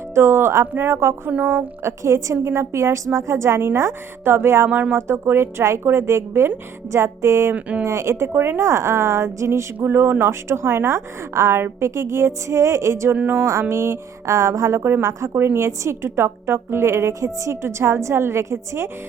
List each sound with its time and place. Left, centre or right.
0.1 s a woman's voice: right
0.7 s speech: right
0.9 s a woman's voice: right
4.7 s speech: right
4.9 s a woman's voice: right
7.5 s speech: right
7.9 s a woman's voice: right
8.3 s a woman's voice: right
8.6 s a woman's voice: right
9.7 s a woman's voice: right
13.1 s speech: right
13.4 s a woman's voice: right